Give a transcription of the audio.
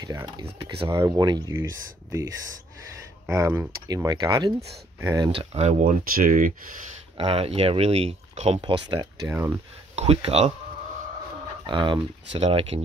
It out is because I want to use this in my gardens, and I want to really compost that down quicker, so that I can